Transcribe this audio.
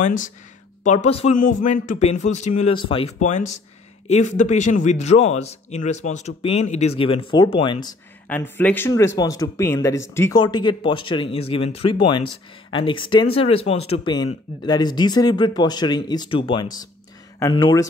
Points. Purposeful movement to painful stimulus 5 points. If the patient withdraws in response to pain, it is given 4 points. And flexion response to pain, that is decorticate posturing, is given 3 points. And extensor response to pain, that is decerebrate posturing, is 2 points. And no